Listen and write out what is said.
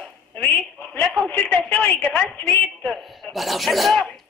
Oui, la consultation est gratuite. Bah alors je la. D'accord.